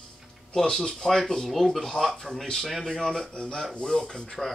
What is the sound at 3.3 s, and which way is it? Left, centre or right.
Speech, left.